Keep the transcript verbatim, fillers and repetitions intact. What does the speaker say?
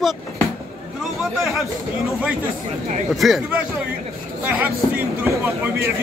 دروبه طايحة ب ستين وفايته ستين. فين؟ كيفاش طايحة ب ستين دروبه ويبيع.